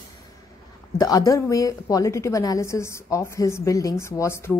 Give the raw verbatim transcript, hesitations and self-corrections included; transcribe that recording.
The other way qualitative analysis of his buildings was through